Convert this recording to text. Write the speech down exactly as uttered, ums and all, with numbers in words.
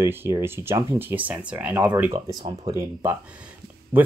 Here is you jump into your sensor, and I've already got this one put in, but we've